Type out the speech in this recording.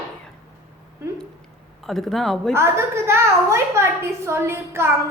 அதுக்கு தான் ஔவை. அதுக்கு தான் ஔவை பாட்டி சொல்லியிருக்காங்க.